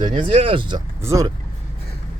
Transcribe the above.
Nie zjeżdża. Wzór.